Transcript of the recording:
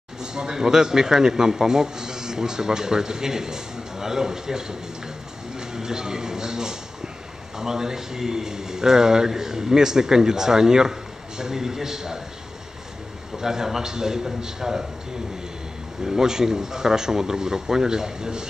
Вот этот механик нам помог с лысой башкой. Местный кондиционер. Очень хорошо мы друг друга поняли.